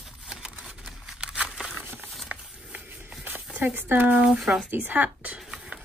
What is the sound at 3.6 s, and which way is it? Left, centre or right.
Speech, right.